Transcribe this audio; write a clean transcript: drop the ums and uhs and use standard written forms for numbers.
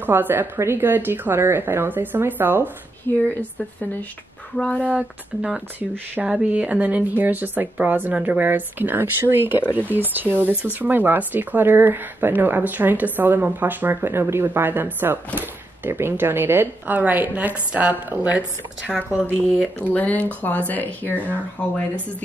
Closet a pretty good declutter, if I don't say so myself. Here is the finished product, not too shabby. And then in here is just like bras and underwears. I can actually get rid of these two. This was from my last declutter, but no, I was trying to sell them on Poshmark, but nobody would buy them, so they're being donated. All right, next up, let's tackle the linen closet here in our hallway. This is the